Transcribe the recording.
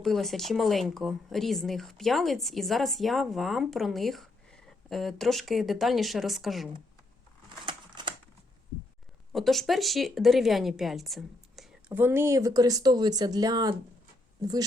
Купилося чималенько різних п'ялиць, і зараз я вам про них трошки детальніше розкажу. Отож, перші дерев'яні пяльця. Вони використовуються для